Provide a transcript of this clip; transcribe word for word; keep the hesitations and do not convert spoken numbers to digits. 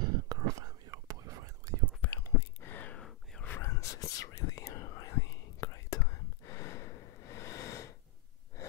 girlfriend, with your boyfriend, with your family, with your friends. It's really, really great time.